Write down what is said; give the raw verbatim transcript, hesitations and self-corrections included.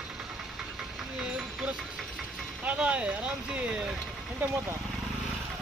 ये पूरा सादा है, आराम से ठंडा मोटा।